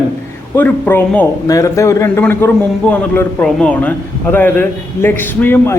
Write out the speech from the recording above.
ഒരു പ്രൊമോ നേരത്തെ ഒരു 2 മണിക്കൂർ മുമ്പ് വന്നിട്ടുള്ള ഒരു പ്രൊമോ ആണ്. അതായത് ലക്ഷ്മിയും